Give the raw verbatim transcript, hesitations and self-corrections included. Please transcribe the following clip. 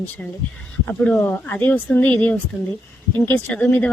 అప్పుడు అది వస్తుంది, ఇది వస్తుంది. ఇన్ కేస్ చదువు మీద.